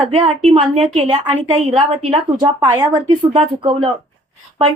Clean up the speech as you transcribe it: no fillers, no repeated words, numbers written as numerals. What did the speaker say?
सगळ्या अटी मान्य केल्या आणि त्या इरावतीला तुझ्या पायावरती सुद्धा झुकवलं. पण.